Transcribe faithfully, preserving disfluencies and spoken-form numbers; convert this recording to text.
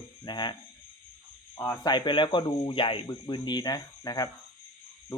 นะฮะ ใส่ไปแล้วก็ดูใหญ่บึกบึนดีนะนะครับ ดู